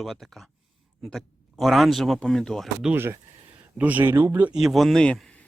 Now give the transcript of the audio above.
Така. Так, оранжева помідора. Дуже, дуже люблю. І вони.